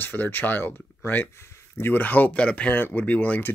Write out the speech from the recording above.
For their child, right? You would hope that a parent would be willing to